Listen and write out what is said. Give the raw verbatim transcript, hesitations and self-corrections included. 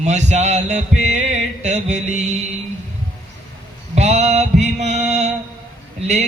मशाल पेटवली. बा भीमा. ले.